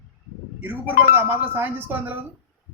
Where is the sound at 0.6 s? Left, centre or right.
Right.